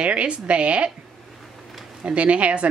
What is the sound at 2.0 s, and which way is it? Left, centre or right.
Speech, right.